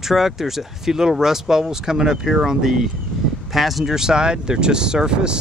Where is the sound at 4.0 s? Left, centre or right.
Centre.